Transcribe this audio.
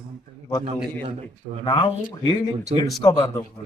ಇವತ್ತು ನಾವು ಹೇಳಿ ಹೇಳಿಸ್ಕೋಬಾರ್ದು.